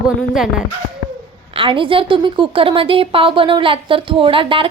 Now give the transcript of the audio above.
बनून जाणार. आणि जर तुम्ही कुकरमध्ये हे पाव बनवलात तर थोडा डार्क.